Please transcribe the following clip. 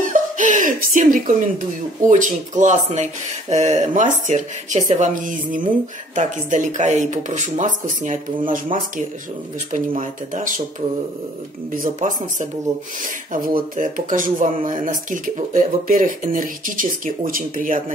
Всем рекомендую. Очень классный мастер. Сейчас я вам її зніму. Так, издалека я їй попрошу маску снять, бо вона ж в маске, ви ж понимаете, да, щоб безопасно все було. Вот. Покажу вам, наскільки, во-первых, энергетически очень приятно.